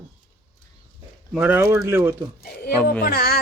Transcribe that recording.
મારે આવડ લેવો હતો. એવો પણ આ.